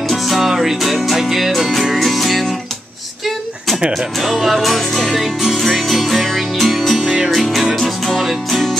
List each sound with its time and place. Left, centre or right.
0.1 s music: centre
3.9 s music: centre
5.1 s music: centre